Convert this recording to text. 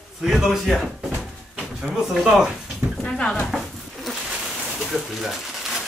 所有东西啊，全部收到了。三嫂的。这个回来。